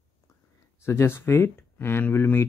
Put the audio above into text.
So just wait and we'll meet.